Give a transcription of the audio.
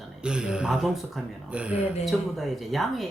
예, 예. 마동석 하면은 예. 네, 네. 전부 다 이제 양의.